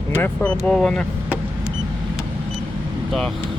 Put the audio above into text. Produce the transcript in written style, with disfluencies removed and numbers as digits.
Не фарбоване. Дах.